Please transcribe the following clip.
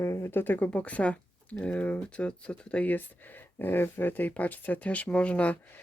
Do tego boksa, co tutaj jest w tej paczce, też można.